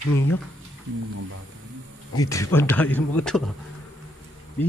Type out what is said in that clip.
Ngiyak. Mga bata. Dito pa tayo mga to ah.